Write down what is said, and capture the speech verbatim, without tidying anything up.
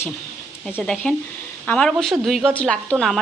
এই যে দেখেন, আমার অবশ্য দুই গজ লাগতো না, আমার।